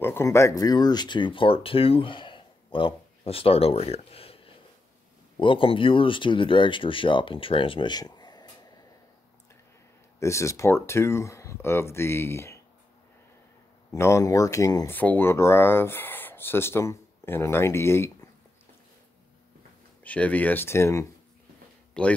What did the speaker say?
Welcome back, viewers, to part two. Well, let's start over here. Welcome, viewers, to the Dragster Shop and Transmission. This is part two of the non-working four-wheel drive system in a 98 Chevy S10 Blazer.